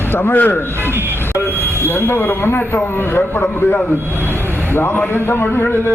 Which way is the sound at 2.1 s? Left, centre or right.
Left.